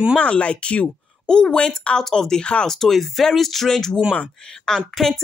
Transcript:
Man like you, who went out of the house to a very strange woman and painted.